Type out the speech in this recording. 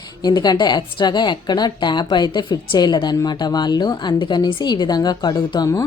ఎందుకంటే ఎక్స్ట్రాగా ఎక్కడ ట్యాప్ అయితే ఫిట్ చేయలేదన్నమాట వాళ్ళు, అందుకనేసి ఈ విధంగా కడుగుతాము.